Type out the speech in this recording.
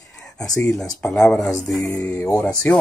Así las palabras de oración.